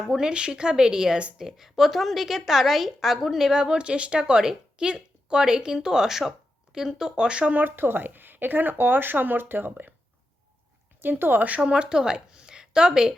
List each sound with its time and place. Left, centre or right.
0.0 s a woman's voice: centre
7.5 s speech: right
11.0 s speech: right
11.4 s a woman's voice: right